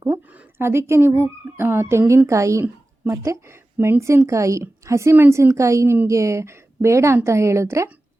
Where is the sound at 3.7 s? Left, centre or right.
Right.